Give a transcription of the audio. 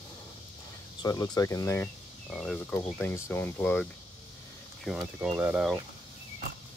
So it looks like in there, there's a couple things to unplug if you want to take all that out.